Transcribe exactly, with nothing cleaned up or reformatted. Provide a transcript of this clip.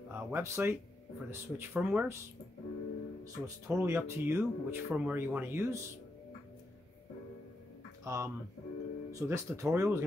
uh, website for the Switch firmwares. So it's totally up to you which firmware you want to use. Um, so this tutorial is